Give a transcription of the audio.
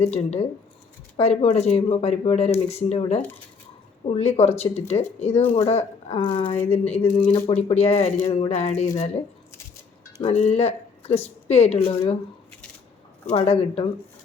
ചെയ്തിട്ടുണ്ട്. പരിപ്പ് വട ചെയ്യുമ്പോൾ പരിപ്പ് വടയുടെ മിക്സിന്റെ കൂടെ ഉള്ളി കുറച്ചിട്ടിട്ട് ഇതും കൂടെ ഇതിങ്ങനെ പൊടി പൊടിയായി അരിഞ്ഞതും കൂടെ ആഡ് ചെയ്താൽ നല്ല ക്രിസ്പി ആയിട്ടുള്ളൊരു വട കിട്ടും.